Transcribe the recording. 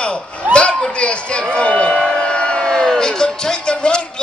That would be a step forward. He could take the road.